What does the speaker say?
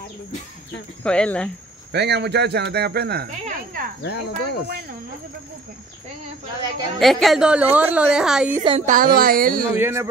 Juela. Venga, muchacha, no tenga pena. Venga, vengan los dos. Bueno, no se preocupen. Es que el dolor lo deja ahí sentado a él. No viene.